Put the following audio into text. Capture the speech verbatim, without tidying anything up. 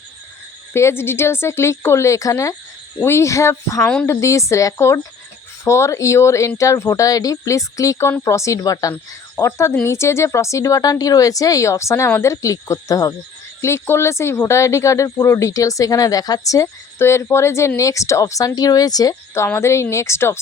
Page ডিটেলসে click করলে এখানে "We have found this record for your enter voter I D. Please click on proceed button." অর্থাৎ নিচে যে প্রসিড বাটনটি রয়েছে, এই অপশানে আমাদের ক্লিক করতে হবে। ক্লিক করলে সেই ভোটার আইডি কার্ডের পুরো ডিটেলস এখানে দেখাচ্ছে। তো এরপরে যে নেক্সট অপশানটি রয়েছে, তো আমাদের এই নেক্সট।